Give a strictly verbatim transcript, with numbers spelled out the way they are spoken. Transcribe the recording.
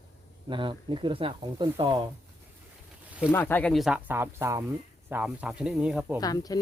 นะครับนี่คือลักษณะของต้นตอ ส่วนมากใช้กันอยู่สามสามสามสามสามชนิดนี้ครับผม สามชนิด